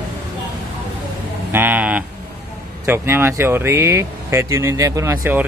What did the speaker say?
Nah, joknya masih ori, head unitnya pun masih ori.